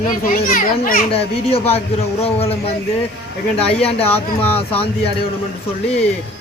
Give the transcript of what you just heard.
சொல்ல விரும்புகிறேன். எங்களோட வீடியோ பார்க்குற உறவுகளும் வந்து எங்களோட ஐயாண்ட ஆத்மா சாந்தி அடையணும் என்று சொல்லி.